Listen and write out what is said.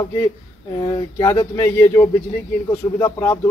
की क़यादत में ये जो बिजली की इनको सुविधा प्राप्त।